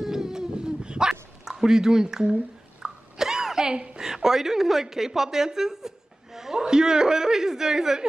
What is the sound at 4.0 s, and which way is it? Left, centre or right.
A woman's voice, centre.